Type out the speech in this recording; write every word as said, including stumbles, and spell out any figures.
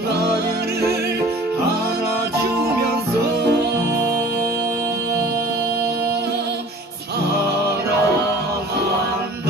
나를 안아주면서 사랑한다.